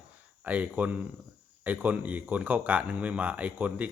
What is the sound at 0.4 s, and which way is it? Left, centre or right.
Speech, centre.